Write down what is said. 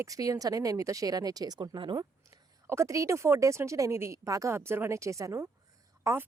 Experience అనేది నేను మీతో షేర్ అనేది చేసుకుంటున్నాను. ఒక 3 to 4 days నుంచి నేను ఇది బాగా అబ్జర్వ్ అనేది చేశాను.